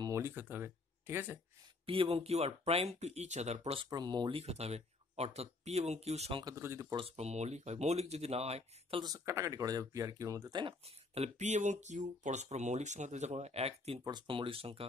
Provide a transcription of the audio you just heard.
মৌলিক হতে হবে, ঠিক আছে? পি এবং Q are prime to each other, পরস্পর মৌলিক হতে হবে। অর্থাৎ পি এবং কিউ সংখ্যা দুটো যদি পরস্পর মৌলিক হয়, মৌলিক যদি না হয় তাহলে তো কাটাকাটি করা যাবে পি আর কিউর মধ্যে, তাই না? তাহলে পি এবং কিউ পরস্পর মৌলিক সংখ্যা, যখন 1 3 পরস্পর মৌলিক সংখ্যা।